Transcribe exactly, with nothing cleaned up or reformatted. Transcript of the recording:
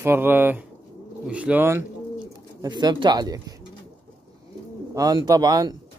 فره وشلون الثبتة عليك. أنا طبعا.